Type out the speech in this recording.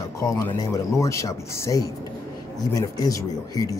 Call on the name of the Lord shall be saved. Ye men of Israel, hear these.